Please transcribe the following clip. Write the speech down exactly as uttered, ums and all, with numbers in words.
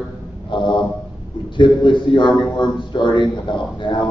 Um, we typically see armyworms starting about now.